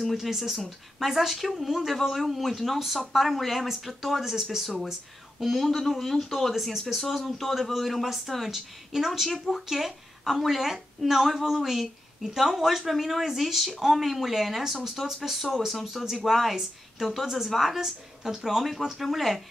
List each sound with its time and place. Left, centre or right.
0.1 s a woman's voice: centre
15.0 s speech: centre
15.7 s speech: centre
17.7 s a woman's voice: centre